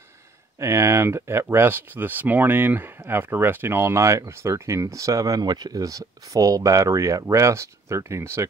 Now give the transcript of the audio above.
And at rest this morning, after resting all night, was 13.7, which is full battery at rest. 13.6